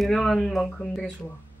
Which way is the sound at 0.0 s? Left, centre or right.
Centre.